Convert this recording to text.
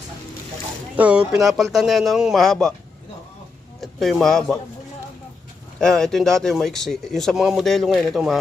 Ito, pinapalitan na yan ng mahaba. Ito yung mahaba. Eh, ito yung dati yung maiksi. Yung sa mga modelo ngayon, ito mahaba.